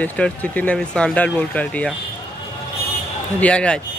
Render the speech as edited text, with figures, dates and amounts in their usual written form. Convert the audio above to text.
Leicester City ने भी शानदार गोल कर दिया गाइस।